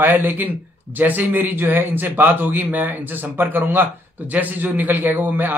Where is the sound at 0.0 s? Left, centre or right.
Right.